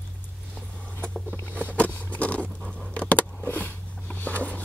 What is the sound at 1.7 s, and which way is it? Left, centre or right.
Vehicle, left.